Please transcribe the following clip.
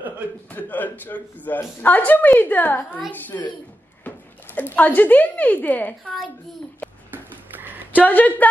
Çok güzel. Acı mıydı? Ekşi. Acı değil miydi? Hadi. Çocuklar.